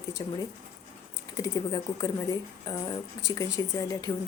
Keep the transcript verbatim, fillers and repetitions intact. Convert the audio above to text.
त्याच्यामुळे. तर इथे बघा, कुकरमध्ये चिकन शिजायला ठेवून.